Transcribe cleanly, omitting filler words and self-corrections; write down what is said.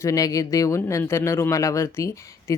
देऊन नंतरनं रुमालावरती ती.